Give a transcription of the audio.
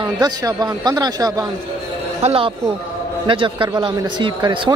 10 शाबान, 15 शाबान अल्लाह आपको Najaf Karbala में नसीब करे।